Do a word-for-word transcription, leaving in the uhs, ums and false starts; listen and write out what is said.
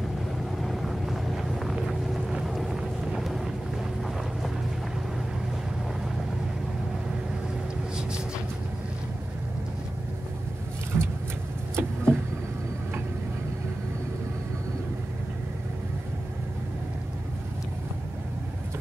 (no speech)